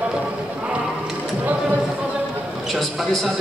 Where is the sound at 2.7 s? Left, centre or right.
Centre.